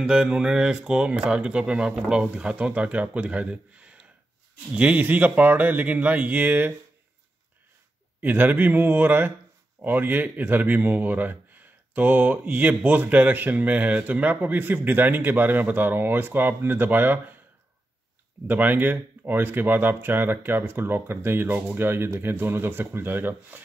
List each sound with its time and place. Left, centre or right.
0.0 s speech: centre
8.2 s speech: right
18.5 s speech: right